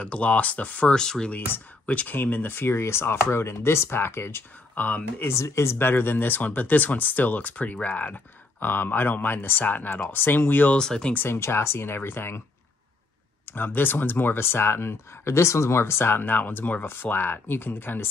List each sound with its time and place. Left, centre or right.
0.0 s speech: left
0.8 s speech: centre
1.3 s speech: left
2.7 s speech: left
4.7 s speech: left
5.3 s speech: left
5.8 s speech: left
8.5 s speech: left
10.1 s speech: left
10.7 s speech: centre
11.2 s speech: left
13.5 s speech: left